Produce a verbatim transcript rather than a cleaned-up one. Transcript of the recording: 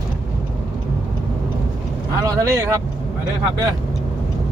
มารอทะเลครับ มาเด้อครับเด้อ